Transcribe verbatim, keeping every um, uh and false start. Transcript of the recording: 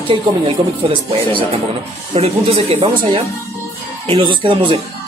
Aquí hay cómic, el cómic fue después, o sea, tampoco, ¿no? Pero el punto es de que vamos allá y los dos quedamos de...